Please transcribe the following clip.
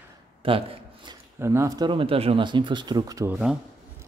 Так, на втором этаже у нас инфраструктура.